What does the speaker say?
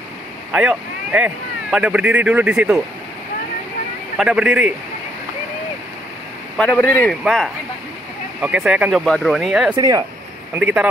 Ayo, pada berdiri dulu di situ. Pada berdiri. Pada berdiri, Mbak. Oke, saya akan coba drone ini. Ayo sini ya. Nanti kita.